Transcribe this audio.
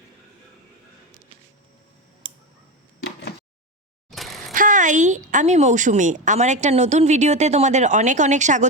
High, আমি মৌসুমি। আমার একটা নতুন ভিডিওতে তোমাদের অনেক অনেক স্বাগত।